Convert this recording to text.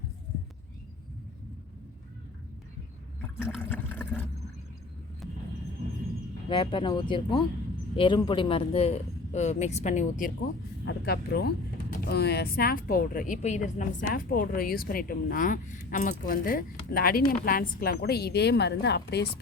வேப்பெண்ணெய் ஊற்றிருக்கோம், எறும்புடி மருந்து மிக்ஸ் பண்ணி ஊற்றிருக்கோம். அதுக்கப்புறம் சாஃப் பவுட்ரு. இப்போ இது நம்ம சாஃப் பவுட்ரு யூஸ் பண்ணிட்டோம்னா நமக்கு வந்து இந்த அடினியம் பிளான்ட்ஸ்க்கெலாம் கூட இதே மருந்து அப்படியே.